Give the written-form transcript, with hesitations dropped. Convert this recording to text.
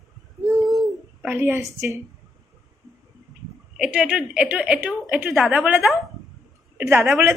পালিয়ে আসছে। একটু একটু একটু একটু একটু দাদা বলে দাও, একটু দাদা বলে।